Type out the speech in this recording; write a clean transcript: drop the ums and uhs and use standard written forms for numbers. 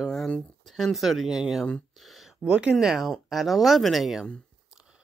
Around 10:30 a.m. Working out at 11 a.m.